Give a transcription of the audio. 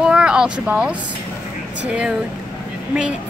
Four Ultra Balls to main.